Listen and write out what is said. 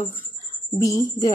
of B, the